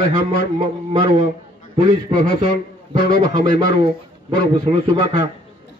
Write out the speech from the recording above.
Ham maro police প্রশাসন borok hambai maro borok bo sono chubakha.